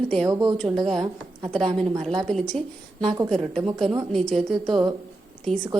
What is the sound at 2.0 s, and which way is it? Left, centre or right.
A woman's voice, centre.